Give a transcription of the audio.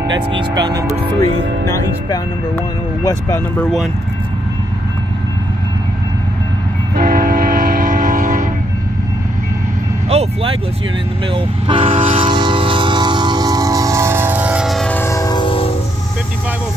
That's eastbound number 3, not eastbound number 1 or westbound number 1. Oh, flagless unit in the middle. 5504.